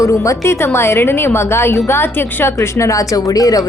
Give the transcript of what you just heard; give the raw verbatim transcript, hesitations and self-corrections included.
ಅವರು ಮತ್ತೆ ತಮ್ಮ ಎರಡನೇ ಮಗ ಯುಗಾಧ್ಯಕ್ಷ ಕೃಷ್ಣರಾಜ ಒಡೆಯರ್.